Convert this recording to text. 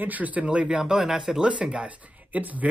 Interested in Le'Veon Bell. And I said, listen, guys, it's very